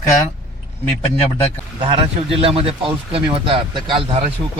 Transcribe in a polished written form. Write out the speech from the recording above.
नमस्कार, मी पंजाब डख. धाराशिव जिल्ह्यामध्ये पाऊस कमी होता, तर काल धाराशिव.